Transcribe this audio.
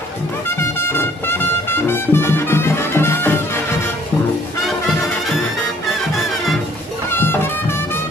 (no speech)